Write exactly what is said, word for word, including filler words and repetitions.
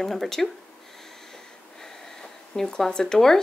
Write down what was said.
Number two. New closet doors.